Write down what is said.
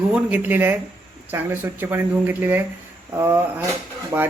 धुवून घेतलेले आहे, चांगले स्वच्छ पाणी धुवून घेतलेले आहे. हा.